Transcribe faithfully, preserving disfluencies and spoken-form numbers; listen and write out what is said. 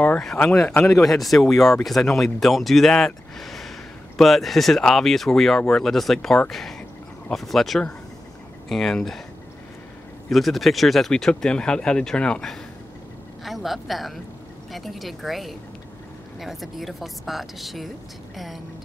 I'm gonna I'm gonna go ahead and say where we are because I normally don't do that. But this is obvious where we are. We're at Lettuce Lake Park off of Fletcher. And you looked at the pictures as we took them. How, how did it turn out? I love them. I think you did great. And it was a beautiful spot to shoot, and